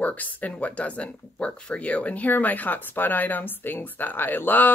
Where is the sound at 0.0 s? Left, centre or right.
Left.